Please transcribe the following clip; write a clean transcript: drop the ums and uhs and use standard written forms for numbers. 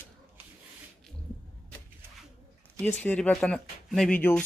Если, ребята, на видео.